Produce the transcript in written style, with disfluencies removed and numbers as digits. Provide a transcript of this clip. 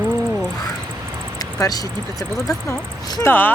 Ох, перші дні це було давно. Так.